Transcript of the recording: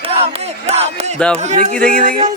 দাও, দেখি দেখি দেখি।